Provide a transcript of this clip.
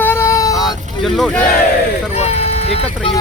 हा जल्लोष सर्व एकत्र येऊन.